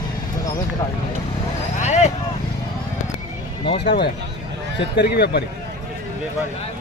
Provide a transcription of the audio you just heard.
नमस्कार भैया, शेतकरी की व्यापारी?